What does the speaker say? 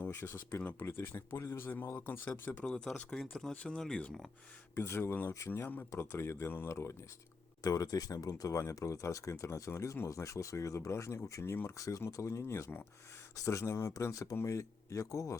Становище суспільно-політичних поглядів займала концепція пролетарського інтернаціоналізму, підживлена вченнями про триєдину народність. Теоретичне обґрунтування пролетарського інтернаціоналізму знайшло своє відображення у вченні марксизму та ленінізму, стрижневими принципами якого